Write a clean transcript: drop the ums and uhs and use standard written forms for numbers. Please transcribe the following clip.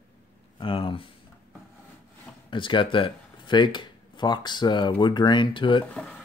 It's got that fake fox wood grain to it.